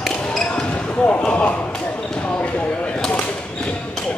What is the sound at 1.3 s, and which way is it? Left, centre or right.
Basketball bounce, left.